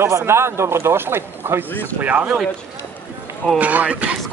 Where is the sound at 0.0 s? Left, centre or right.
Right; by 2.4 s centre.